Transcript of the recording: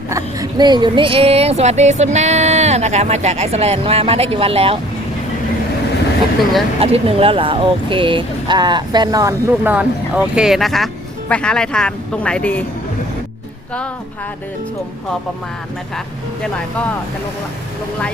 นี่อยู่นี่เอง สวัสดีซุนน่านะคะ มาจากไอซ์แลนด์มาได้กี่วันแล้ว อาทิตย์หนึ่งนะ อาทิตย์หนึ่งแล้วเหรอ โอเคแฟนนอนลูกนอน โอเคนะคะ ไปหาอะไรทานตรงไหนดี ก็พาเดินชมพอประมาณนะคะเดี๋ยวหน่อยก็จะลงไล